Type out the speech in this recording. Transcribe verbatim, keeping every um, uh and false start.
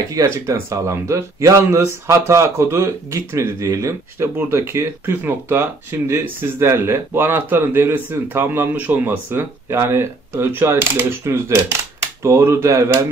Ki gerçekten sağlamdır. Yalnız hata kodu gitmedi diyelim. İşte buradaki püf nokta şimdi sizlerle. Bu anahtarın devresinin tamamlanmış olması, yani ölçü aletiyle ölçtüğünüzde doğru değer vermiş.